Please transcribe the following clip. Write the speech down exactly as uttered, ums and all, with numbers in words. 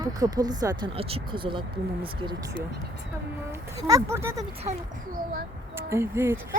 Bu kapalı zaten, açık kozalak bulmamız gerekiyor. Tamam. Tamam. Bak burada da bir tane kozalak var. Evet.